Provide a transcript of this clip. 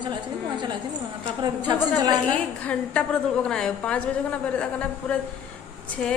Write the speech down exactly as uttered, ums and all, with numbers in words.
ᱪᱟᱞᱟᱜ ᱪᱟᱞᱟᱜ ᱵᱟᱝ ᱪᱟᱞᱟᱜ ᱪᱟᱞᱟᱜ ᱵᱟᱝ ᱛᱟᱨᱯᱚᱨᱮ ᱪᱷᱟᱫ ᱥᱮᱫ ᱪᱟᱞᱟᱣ ᱮᱱᱟ᱾ एक घंटा पूरा दुड़ुब कना, पाँच बजे खना बेरेद कना, पूरा छः।